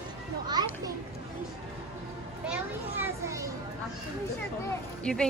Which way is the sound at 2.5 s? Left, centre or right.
Centre.